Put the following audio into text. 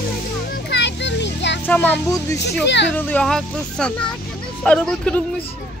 Bunu kaydırmayacağız. Tamam, bu düşüyor, kırılıyor, haklısın. Araba kırılmış.